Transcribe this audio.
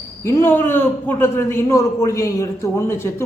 இன்னொரு கூட்டத்திலேருந்து இன்னொரு கோழியையும் எடுத்து ஒன்று சேர்த்து.